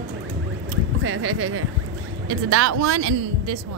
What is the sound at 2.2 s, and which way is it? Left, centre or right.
Speech, right.